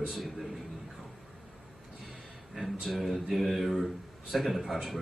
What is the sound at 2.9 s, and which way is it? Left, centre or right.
A man's voice, centre.